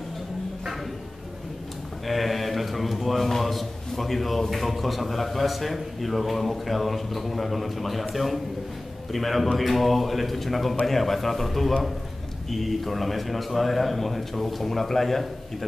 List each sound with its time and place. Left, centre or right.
2.0 s mantra: centre
3.2 s a man's voice: centre